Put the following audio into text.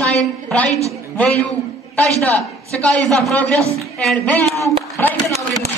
Shine bright, may you touch the skies of progress and may you brighten our.